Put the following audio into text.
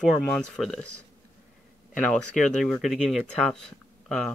4 months for this, and I was scared they were going to give me a Topps.